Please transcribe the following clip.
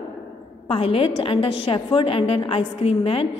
Pilot and a shepherd and an ice cream man.